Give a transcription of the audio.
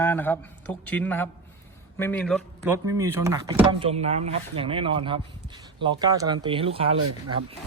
านนะครับ ทุกชิ้นนะครับ ไม่มีรถไม่มีชนหนักพลิกคว่ำจมน้ำนะครับ อย่างแน่นอนครับ เรากล้าการันตีให้ลูกค้าเลยนะครับ